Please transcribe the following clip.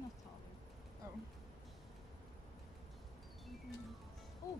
Not taller. Oh. Oh.